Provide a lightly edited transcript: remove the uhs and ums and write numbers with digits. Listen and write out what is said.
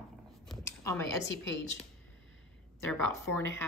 On my Etsy page, they're about 4.5